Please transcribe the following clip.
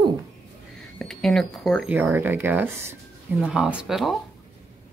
Ooh, like inner courtyard, I guess, in the hospital.